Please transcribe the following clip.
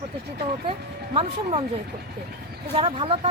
প্রতিষ্ঠিত হতে, মানুষের মন জয় করতে। তো যারা ভালো কাজ